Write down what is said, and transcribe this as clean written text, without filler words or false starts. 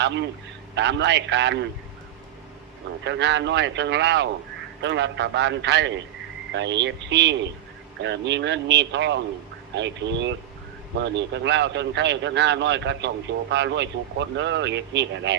ตามรายการ ทั้งฮานอย ทั้งลาว ทั้งรัฐบาลไทย ให้เอฟซีมีเงินมีทอง ให้ถืก มื้อนี้ทั้งลาวทั้งไทยทั้งฮานอยกับช่องโจพารวยทุกคนเด้อ เอฟซีก็ได้